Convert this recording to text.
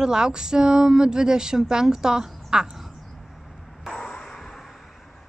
Lauksim 25 A.